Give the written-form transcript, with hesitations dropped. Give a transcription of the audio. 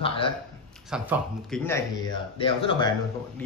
Thoại đấy. Sản phẩm kính này thì đeo rất là bền luôn, các bạn đi.